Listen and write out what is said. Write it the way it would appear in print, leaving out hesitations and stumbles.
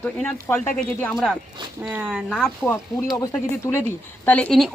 তো এনার ফলটাকে যদি আমরা না কুড়ি অবস্থা যদি তুলে দিই, তাহলে ইনি।